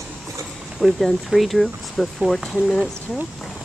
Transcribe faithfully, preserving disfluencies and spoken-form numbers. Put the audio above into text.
We've done three drills before ten minutes till.